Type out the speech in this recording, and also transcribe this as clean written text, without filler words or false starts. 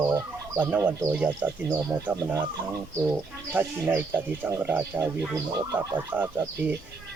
Vaṇṇavanto yasassino, modamānā abhikkāmuṃ. Dakkhiṇañca disaṃ rājā, virūḷho tappasāsati.